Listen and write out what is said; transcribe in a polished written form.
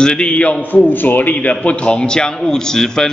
是利用附着力的不同，将物质分。